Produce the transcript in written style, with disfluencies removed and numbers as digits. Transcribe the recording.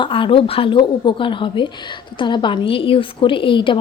আরও ভালো উপকার হবে। তো তারা বানিয়ে ইউজ করে এইটা।